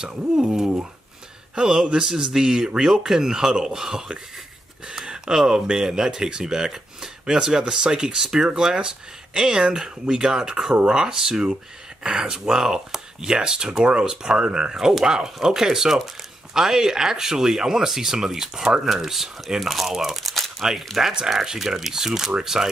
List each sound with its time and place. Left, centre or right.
0.4 s speech: right
4.9 s a sound: right
5.8 s speech: centre
8.2 s speech: centre
8.5 s speech: right
20.2 s crumpling: centre
20.6 s speech: centre